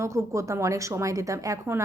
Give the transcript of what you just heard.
খুব করতাম, অনেক সময় দিতাম। এখন।